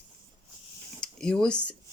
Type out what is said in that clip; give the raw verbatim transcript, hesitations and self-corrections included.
І ось.